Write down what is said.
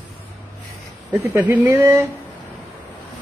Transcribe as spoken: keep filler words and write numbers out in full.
Este perfil mide.